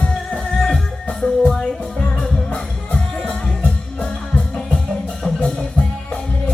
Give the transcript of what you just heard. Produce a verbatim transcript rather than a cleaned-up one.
สวยจัง มาแม่มีแฟนหรือ